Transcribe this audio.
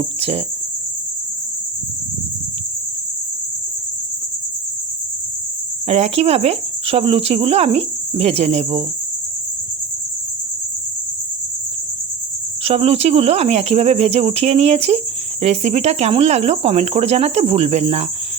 উঠছে। আর একইভাবে সব লুচিগুলো আমি ভেজে নেব। সব লুচিগুলো আমি একইভাবে ভেজে উঠিয়ে নিয়েছি। রেসিপিটা কেমন লাগলো কমেন্ট করে জানাতে ভুলবেন না।